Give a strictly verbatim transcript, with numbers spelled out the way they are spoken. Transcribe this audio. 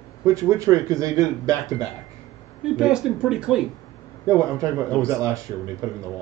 Which which race? Because they did it back to back. He passed him pretty clean. No, I'm talking about. Oh, was that last year when they put him in the wall?